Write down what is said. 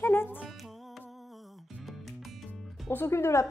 Canette. On s'occupe de la